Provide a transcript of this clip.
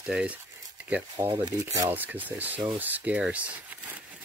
Days to get all the decals because they're so scarce.